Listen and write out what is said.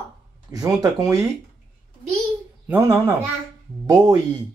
Junta com I. Bi. Não, não, não. Boi.